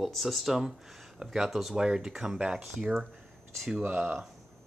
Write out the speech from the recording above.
System. I've got those wired to come back here to